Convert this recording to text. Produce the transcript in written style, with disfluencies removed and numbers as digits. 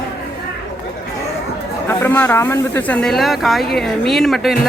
அப்புறமா ராமன்புத்தூர் சந்தையில் காய்கறி மீன் மட்டும் இல்லை,